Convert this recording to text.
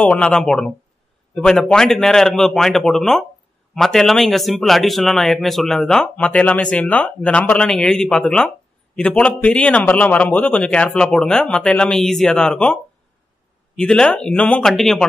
ஒன்னா தான் போடணும். இப்போ இந்த பாயிண்ட்டுக்கு நேராக இருக்கும்போது பாயிண்ட்டை போட்டுக்கணும். மற்ற எல்லாமே இங்கே சிம்பிள் அடிஷன்லாம் நான் ஏற்கனவே சொன்னது தான். மற்ற எல்லாமே சேம் தான். இந்த நம்பர்லாம் நீங்கள் எழுதி பார்த்துக்கலாம். இது போல பெரிய நம்பர்லாம் வரும்போது கொஞ்சம் கேர்ஃபுல்லாக போடுங்க. மற்ற எல்லாமே ஈஸியாக தான் இருக்கும். இதில் இன்னமும் கண்டினியூ.